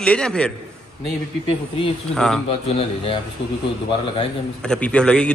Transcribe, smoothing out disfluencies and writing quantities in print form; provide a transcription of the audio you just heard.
ले जाएं फिर? नहीं, अभी PPF उतरी है, इसको 2 दिन बाद जो ना ले जाएं आप इसको, क्योंकि दोबारा लगाएंगे हम इसको। अच्छा, PPF लगेगी।